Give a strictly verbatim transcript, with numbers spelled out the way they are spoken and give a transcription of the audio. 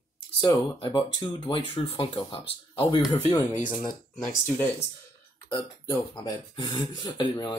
So, I bought two Dwight Schrute Funko Pops. I'll be reviewing these in the next two days. Uh, oh, my bad. I didn't realize.